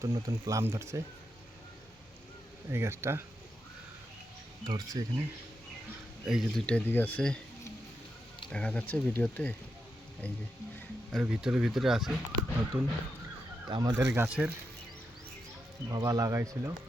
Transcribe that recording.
নতুন নতুন প্লাম ধরছে, এই গাছটা ধরছে এখানে। এই যে দুইটা এদিকে আছে, দেখা যাচ্ছে ভিডিওতে। এই যে আর ভিতরে ভিতরে আছে নতুন, আমাদের গাছের বাবা লাগাইছিল।